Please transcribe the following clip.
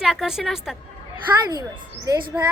आकर्षण असतात. हा दिवस देशभरात.